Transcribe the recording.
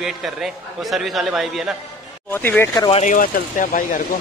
Wait कर रहे हैं, वो सर्विस वाले भाई भी है ना। बहुत ही वेट करवाने के बाद चलते हैं भाई घर को।